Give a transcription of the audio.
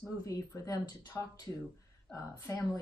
Movie for them to talk to family.